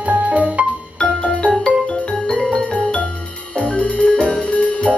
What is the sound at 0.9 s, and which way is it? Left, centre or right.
Music, left.